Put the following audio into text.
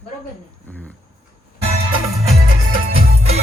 બરોબર ને? હમ.